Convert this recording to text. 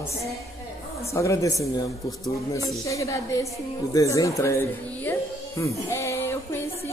Só agradecer mesmo por tudo, né, Cid? Eu te agradeço muito O desenho pela entregue. parceria. Eu conheci.